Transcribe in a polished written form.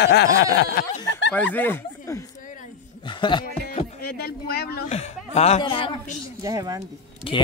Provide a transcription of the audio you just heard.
Pues sí. Es del pueblo. Ah. Ya se van.